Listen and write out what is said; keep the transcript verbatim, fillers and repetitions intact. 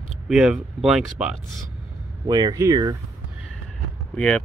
We have blank spots, where here we have